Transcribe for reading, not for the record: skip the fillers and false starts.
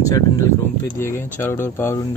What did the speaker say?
Side handle Chrome पे दिए गए हैं, चारों door power window.